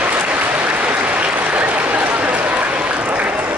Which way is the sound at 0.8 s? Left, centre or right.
Right.